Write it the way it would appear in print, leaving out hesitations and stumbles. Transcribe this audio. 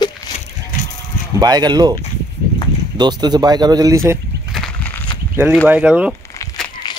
Bye कर लो दोस्तों से, बाय करो जल्दी से, जल्दी बाय करो।